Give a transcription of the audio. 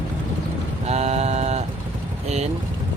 N.